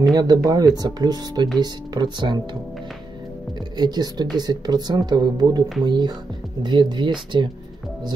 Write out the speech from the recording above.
У меня добавится плюс 110%. Эти 110% и будут моих 2200. За